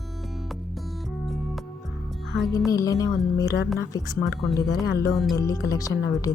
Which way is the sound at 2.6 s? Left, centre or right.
Centre.